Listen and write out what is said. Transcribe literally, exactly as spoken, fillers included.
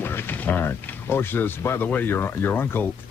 All right. Oh, she says, by the way, your your uncle.